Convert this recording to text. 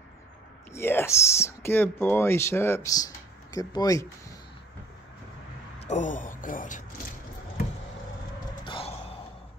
Yes, good boy, Sherps. Good boy. Oh, God.